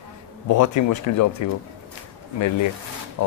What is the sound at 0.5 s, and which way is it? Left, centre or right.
Speech, left.